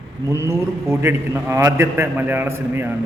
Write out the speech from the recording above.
300 കോടി അടിക്കുന്ന ആദ്യത്തെ മലയാള സിനിമയാണ്.